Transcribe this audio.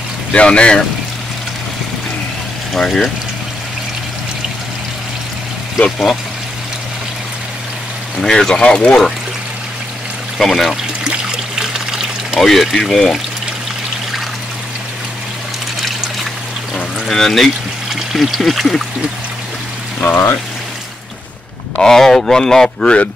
Down there, right here, good pump. And here's the hot water coming out. Oh yeah, she's warm. All right, isn't that neat? All right. All running off grid.